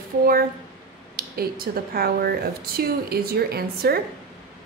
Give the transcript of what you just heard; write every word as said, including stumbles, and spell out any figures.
Four, eight to the power of two is your answer.